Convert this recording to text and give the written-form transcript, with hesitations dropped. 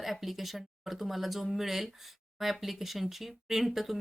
Application number तुम्हाला जो मिळेल, ॲप्लिकेशनची प्रिंट तुम्ही.